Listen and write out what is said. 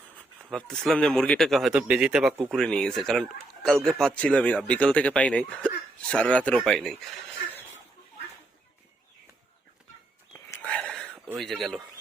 ভাবতেছিলাম যে মুরগিটাকে হয়তো বেজিতে বা কুকুরে নিয়ে গেছে, কারণ কালকে পাচ্ছিলামই না, বিকেল থেকে পাই নাই, সারা রাতেরও পাই নাই। ওই যে গেল।